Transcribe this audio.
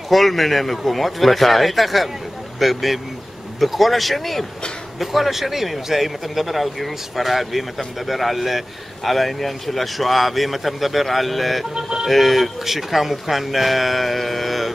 כל מיני מקומות. מתי? בכל השנים. בכל השנים, אם אתה מדבר על גירוש ספרד, ואם אתה מדבר על העניין של השואה, ואם אתה מדבר על כשקמו כאן.